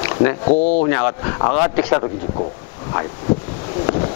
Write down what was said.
ね、こういうふうに上がってきた時にこう、はい。